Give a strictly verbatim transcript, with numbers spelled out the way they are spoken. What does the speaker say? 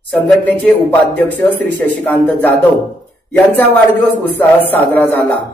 संघटनेचे उपाध्यक्ष श्री शशिकांत जाधव यांचा वाढदिवस उत्साहात साजरा झाला.